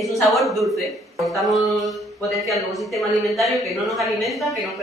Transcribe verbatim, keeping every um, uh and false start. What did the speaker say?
Es un sabor dulce. Estamos potenciando un sistema alimentario que no nos alimenta, que nos